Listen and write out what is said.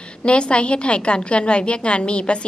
ແນໃສ່ເຮັດໃຫ້ການເຄື່ອນໄຫວວຽກງານມີປະສິ